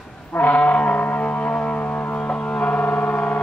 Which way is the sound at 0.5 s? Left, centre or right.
Left.